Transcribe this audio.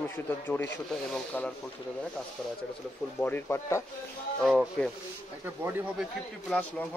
সুতো, জরি সুতো এবং কালারফুল সুতো দ্বারা কাজ করা আছে। এটা ছিল ফুল বডির পার্টটা। ওকে, একটা বডি হবে 50 প্লাস, লং।